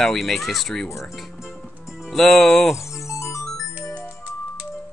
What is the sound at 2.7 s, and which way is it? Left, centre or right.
Music, left.